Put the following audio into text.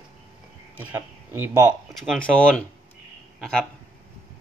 นี่ครับมีเบาะชุดคอนโซล นะครับ